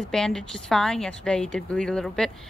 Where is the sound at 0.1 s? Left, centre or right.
Centre.